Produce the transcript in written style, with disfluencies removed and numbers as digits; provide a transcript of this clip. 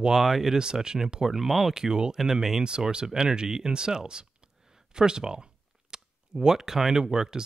Why it is such an important molecule and the main source of energy in cells. First of all, what kind of work does